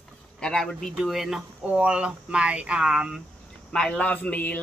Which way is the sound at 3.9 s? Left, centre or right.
Left.